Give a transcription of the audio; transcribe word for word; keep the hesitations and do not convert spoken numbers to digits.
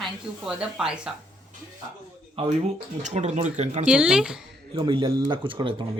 Thank you for the payasa. ಅವು ಇವು ಮುಚ್ಕೊಂಡ್ರೆ ನೋಡಿ ಹೆಂಗ್ ಕಾಣಿಸ್ತದೆ. ಈಗ ಇಲ್ಲೆಲ್ಲ ಕುಚ್ಕೊಂಡೈತೆ ನೋಡಮ್ಮ.